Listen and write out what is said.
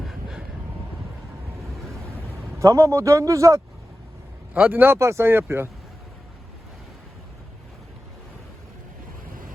Tamam, o döndü zaten. Hadi ne yaparsan yap ya.